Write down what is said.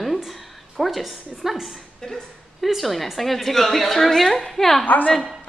And gorgeous. It's nice. It is. It is really nice. I'm going to take a peek through here. Yeah. Awesome. And then